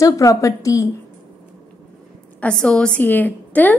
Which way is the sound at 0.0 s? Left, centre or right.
Left.